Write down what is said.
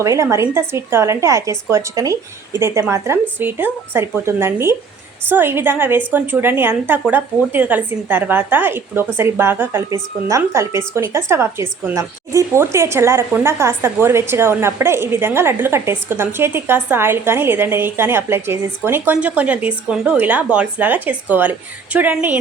ఒకవేళ మరింత స్వీట్ కావాలంటే యాడ్ చేసుకోవచ్చు, కానీ ఇదైతే మాత్రం స్వీట్ సరిపోతుందండి. సో ఈ విధంగా వేసుకొని చూడండి, అంతా కూడా పూర్తిగా కలిసిన తర్వాత ఇప్పుడు ఒకసారి బాగా కలిపేసుకుందాం. కలిపేసుకొని ఇక స్టవ్ ఆఫ్ చేసుకుందాం. ఇది పూర్తిగా చల్లారకుండా కాస్త గోరువెచ్చగా ఉన్నప్పుడే ఈ విధంగా లడ్డులు కట్టేసుకుందాం. చేతికి కాస్త ఆయిల్ కానీ లేదంటే నెయ్యి కానీ అప్లై చేసేసుకొని కొంచెం కొంచెం తీసుకుంటూ ఇలా బాల్స్ లాగా చేసుకోవాలి. చూడండి.